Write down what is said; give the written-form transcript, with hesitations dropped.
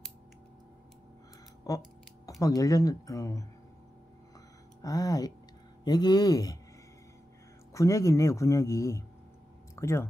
금방 열렸는, 아, 여기 군역이 있네요. 군역이. 그죠?